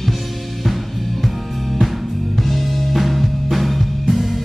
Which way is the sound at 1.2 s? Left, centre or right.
Centre.